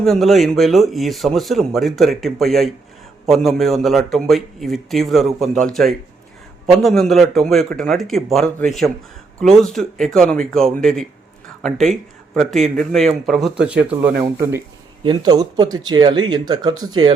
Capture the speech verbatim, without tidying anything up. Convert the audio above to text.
వందల ఎనభైలో ఈ సమస్యలు మరింత రెట్టింపయ్యాయి. పంతొమ్మిది వందల తొంభై ఇవి తీవ్ర రూపం దాల్చాయి. పంతొమ్మిది వందల తొంభై ఒకటి నాటికి భారతదేశం క్లోజ్డ్ ఎకానమీగా ఉండేది. అంటే ప్రతి నిర్ణయం ప్రభుత్వ చేతుల్లోనే ఉంటుంది. ఎంత ఉత్పత్తి చేయాలి, ఎంత ఖర్చు చేయాలి.